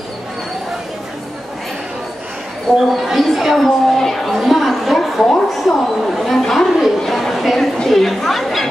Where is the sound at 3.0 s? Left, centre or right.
Centre.